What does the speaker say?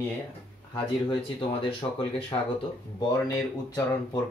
নিয়ে হাজির হয়েছি, তোমাদের সকলকে স্বাগত। বর্ণের উচ্চারণ।